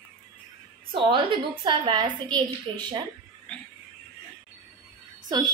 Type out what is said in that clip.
So all the books are Varsity Education. So